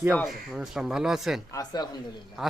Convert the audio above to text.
কি অবস্থা? ইসলাম ভালো আছেন? আছে আলহামদুলিল্লাহ।